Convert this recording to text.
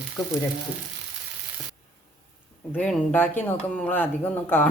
പുരട്ടി. ഇത് ഉണ്ടാക്കി നോക്കുമ്പോൾ നമ്മൾ അധികമൊന്നും.